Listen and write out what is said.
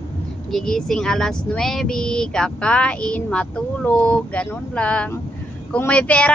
Gigising alas 9, kakain, matulog, ganun lang. Kung may pera.